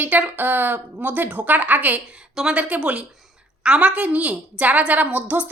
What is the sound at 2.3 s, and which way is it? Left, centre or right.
Speech, centre.